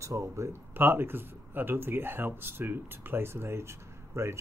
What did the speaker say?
All, but partly because I don't think it helps to place an age range.